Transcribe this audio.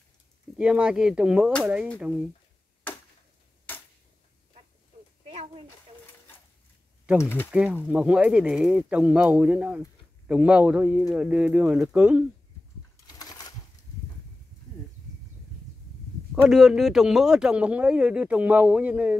Kia mai kia trồng mỡ vào đấy, trồng gì? Trồng gì keo mà không ấy thì để trồng màu cho nó, trồng màu thôi, đưa mà nó cứng. Có đưa trồng mỡ trồng mà không ấy đưa trồng màu như này.